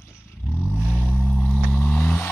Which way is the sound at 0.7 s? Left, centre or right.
Centre.